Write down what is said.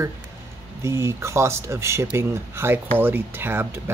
The cost of shipping high quality tabbed